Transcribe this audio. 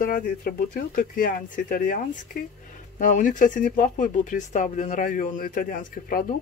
1,5 литра бутылка, кьянти итальянский. У них, кстати, неплохой был представлен район итальянских продуктов.